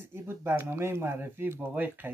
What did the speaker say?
ای بود برنامه معرفی بابای.